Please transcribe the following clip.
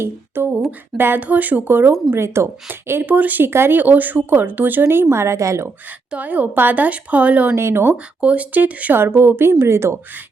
তৌ ব্যাধ শূকরো মৃত। এরপর শিকারী ও শূকর দুজনেই মারা গেল। তয় পাদাস্ফলনেন কশ্চিৎ সর্বোপি মৃত।